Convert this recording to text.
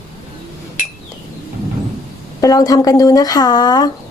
ไปลองทำกันดูนะคะ